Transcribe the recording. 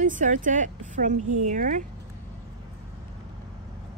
Insert it from here.